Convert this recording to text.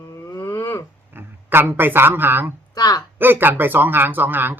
กันไปสามหาง จ้า เอ้ย กันไปสองหาง สองหาง